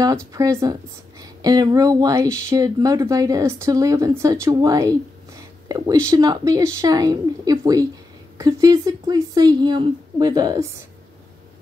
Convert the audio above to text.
God's presence in a real way should motivate us to live in such a way that we should not be ashamed if we could physically see Him with us.